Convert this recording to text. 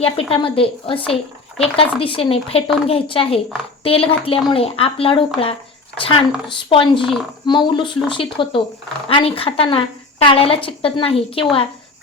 या पिठामध्ये असे एकाच दिशेने फेटून घ्यायचे आहे. तेल घातल्यामुळे आपला ढोकळा छान स्पॉन्जी, मऊ लुसलुशीत होतो आणि खाताना टाळ्याला चिकटत नाही किंवा.